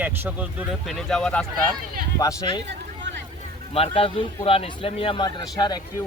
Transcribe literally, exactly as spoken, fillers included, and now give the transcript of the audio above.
একশো গজ দূরে ফেনী যাওয়ার রাস্তার পাশে মার্কাজুল কোরআন ইসলামিয়া মাদ্রাসার একটি।